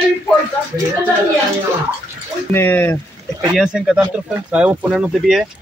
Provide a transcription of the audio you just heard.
Tiene experiencia en catástrofes, sabemos ponernos de pie.